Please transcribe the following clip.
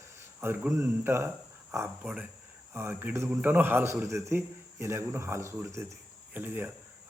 ಅದ್ರ ಗುಂಟ ಆ ಬಡ ಆ ಗಿಡದ ಗುಂಟನೂ ಹಾಲು ಸುರಿತೈತಿ, ಎಲೆಗೂ ಹಾಲು ಸುರಿತೈತಿ. ಎಲೆಗೆ.